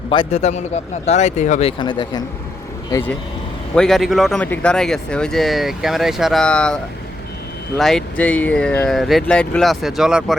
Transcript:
বাধ্যতামূলক আপনার দাঁড়াইতেই হবে এখানে। দেখেন এই যে ওই গাড়িগুলো অটোমেটিক দাঁড়াই গেছে, ওই যে ক্যামেরা ইশারা লাইট, যেই রেড লাইটগুলো আছে জ্বলার পরে।